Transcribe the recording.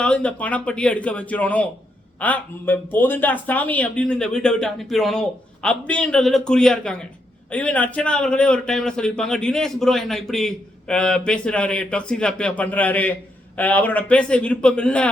இந்த பணப்பட்டியை எடுக்க வச்சிடணும், போதுண்டா சாமி அப்படின்னு இந்த வீட்டை விட்டு அனுப்பிடணும் அப்படின்றதுல குறியா இருக்காங்க. ஈவன் அர்ச்சனா அவர்களே ஒரு டைம்ல சொல்லியிருப்பாங்க, தினேஷ் ப்ரோ என்ன இப்படி பேசுறாரு, டாக்ஸிக்கா பண்றாரு, அவரோட பேச விருப்பம் இல்லை.